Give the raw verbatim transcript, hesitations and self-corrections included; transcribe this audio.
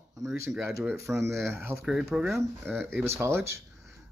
I'm a recent graduate from the health grade program at Avis College.